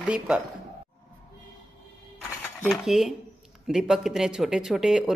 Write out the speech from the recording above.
दीपक। देखिए दीपक कितने छोटे छोटे और।